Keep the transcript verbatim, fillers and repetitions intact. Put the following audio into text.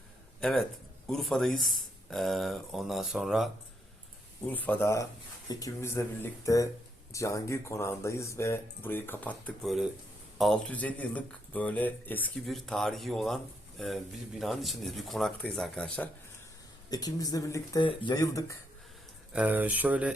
Evet, Urfa'dayız. Ee, ondan sonra Urfa'da ekibimizle birlikte Cihangir Konağı'ndayız ve burayı kapattık böyle altı yüz elli yıllık böyle eski bir tarihi olan e, bir binanın içindeyiz. Bir konaktayız arkadaşlar. Ekibimizle birlikte yayıldık. Ee, şöyle.